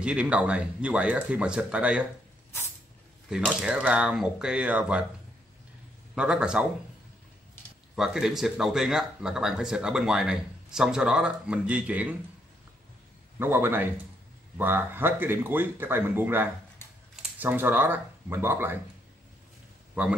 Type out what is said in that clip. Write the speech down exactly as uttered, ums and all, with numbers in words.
Chỉ điểm đầu này như vậy khi mà xịt tại đây thì nó sẽ ra một cái vệt nó rất là xấu. Và cái điểm xịt đầu tiên á là các bạn phải xịt ở bên ngoài này, xong sau đó, đó mình di chuyển nó qua bên này và hết cái điểm cuối cái tay mình buông ra, xong sau đó đó mình bóp lại và mình.